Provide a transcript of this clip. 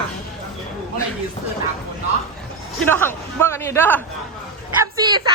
ก็เลยยืนเสื้อตามคนเนาะ พี่น้องเบิ่งอันนี้เด้อ MC.